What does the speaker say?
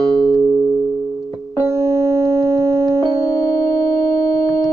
(no speech)